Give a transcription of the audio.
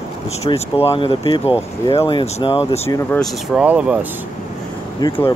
The streets belong to the people. The aliens know this universe is for all of us. Nuclear.